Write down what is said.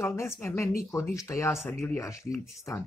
Ali ne sme meni niko ništa, ja sam Ilija Šljivić, stani.